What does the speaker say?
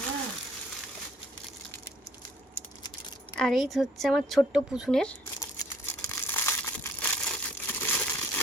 আর এই হচ্ছে আমার ছোট্ট পুচুনের।